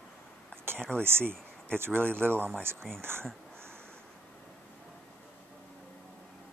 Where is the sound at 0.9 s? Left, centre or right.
Right.